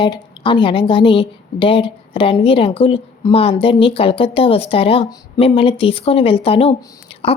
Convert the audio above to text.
అని అనగానే, dad, Ranveer uncle మా అందరినీ కలకత్తా వస్తారా, మిమ్మల్ని తీసుకొని వెళ్తాను.